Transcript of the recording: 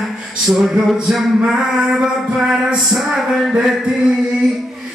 Solo llamaba para saber de ti.